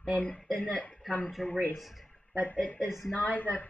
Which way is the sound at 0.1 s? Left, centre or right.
Left.